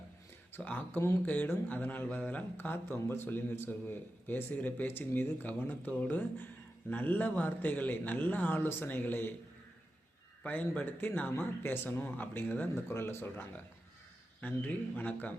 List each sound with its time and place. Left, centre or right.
0.5 s speech: left
10.4 s speech: left